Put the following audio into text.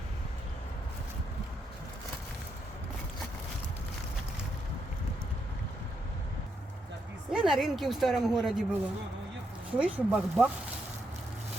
Я на рынке в старом городе была. Слышу, бах-бах.